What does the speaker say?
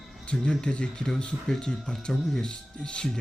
정현태지 기른 숲별지 발자국에 실려.